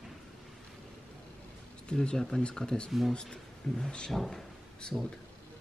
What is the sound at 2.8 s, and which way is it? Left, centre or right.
Speech, centre.